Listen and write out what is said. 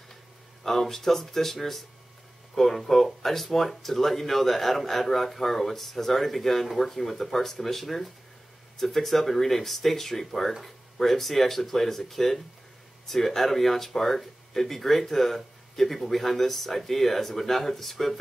She tells the petitioners, quote unquote, "I just want to let you know that Adam Adrock Horowitz has already begun working with the Parks Commissioner to fix up and rename State Street Park, where MC actually played as a kid, to Adam Yonch Park. It'd be great to get people behind this idea, as it would not hurt the Squibb